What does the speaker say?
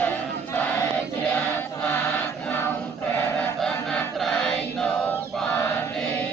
តែជ្រះថ្លាក្នុងព្រះរតនត្រ័យនោះផលនេះ។